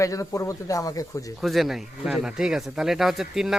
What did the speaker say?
ভাই যেন পরবর্তীতে আমাকে খুঁজে। খুঁজে নাই। না না, ঠিক আছে। তাহলে এটা হচ্ছে 3।